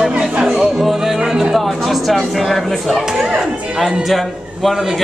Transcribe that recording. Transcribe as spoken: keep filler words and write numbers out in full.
Or, or they were at the bar just after eleven o'clock, and um, one of the